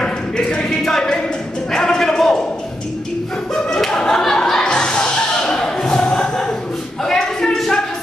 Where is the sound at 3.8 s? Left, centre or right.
Centre.